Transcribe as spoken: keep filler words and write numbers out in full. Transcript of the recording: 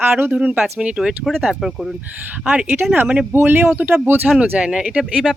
আরও ধরুন পাঁচ মিনিট ওয়েট করে তারপর করুন। আর এটা না মানে বলে অতটা বোঝানো যায় না, এটা এই।